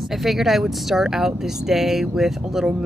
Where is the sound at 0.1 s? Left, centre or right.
Centre.